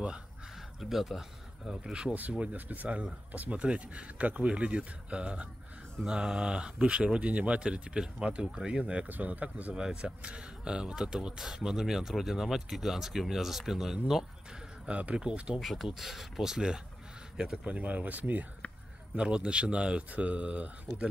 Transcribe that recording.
Ребята, пришел сегодня специально посмотреть, как выглядит на бывшей родине матери, теперь мати Украины, якось вона так называется, вот это вот монумент Родина-мать гигантский у меня за спиной. Но прикол в том, что тут после, я так понимаю, 8 народ начинают удалять.